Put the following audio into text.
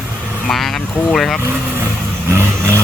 มากันคู่เลยครับ